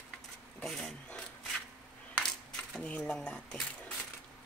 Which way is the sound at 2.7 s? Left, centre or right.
Centre.